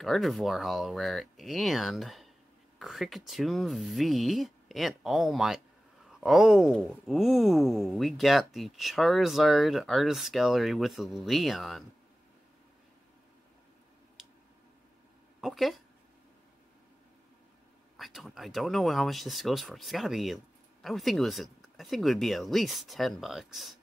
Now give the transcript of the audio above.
Gardevoir Holo Rare and Kricketune V and all my... Oh, ooh, we got the Charizard Artist Gallery with Leon. Okay. I don't know how much this goes for. It's gotta be, I would think it was, I think it would be at least 10 bucks.